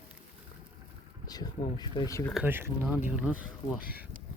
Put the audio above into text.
Çıkmamış. Belki birkaç gün daha diyorlar var.